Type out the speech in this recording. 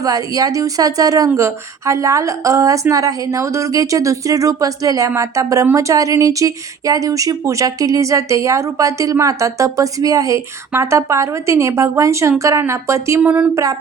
या दिवसाचा रंग हा लाल असणार आहे. नवदुर्गेचे दुसरे रूप असलेल्या माता ब्रह्मचारिणीची या दिवशी पूजा केली जाते. या रूपातील माता तपस्वी आहे. माता पार्वतीने भगवान शंकरांना पती म्हणून प्राप्त.